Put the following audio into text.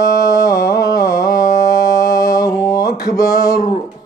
أكبر.